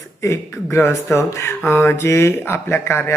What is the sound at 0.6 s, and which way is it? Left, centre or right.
Speech, left.